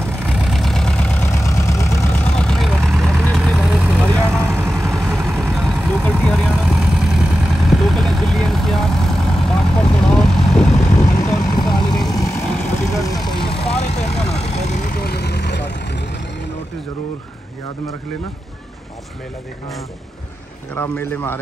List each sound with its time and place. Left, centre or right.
0.4 s vehicle: centre
10.9 s vehicle: left
11.3 s vehicle: centre; by 16.2 s left
20.7 s a sound: centre